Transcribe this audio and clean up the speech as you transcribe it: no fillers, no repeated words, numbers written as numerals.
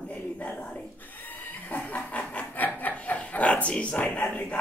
Neli nädalit. Vaat siis sain närvi.